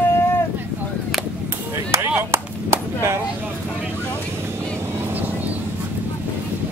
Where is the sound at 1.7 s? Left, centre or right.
Right.